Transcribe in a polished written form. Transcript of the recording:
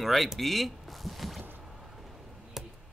Right, B?